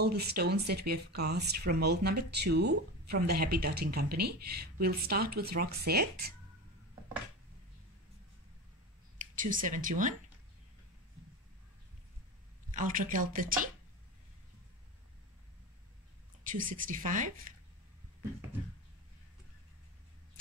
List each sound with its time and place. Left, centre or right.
0.0 s speech: right
9.2 s speech: right
12.7 s speech: right
16.4 s speech: right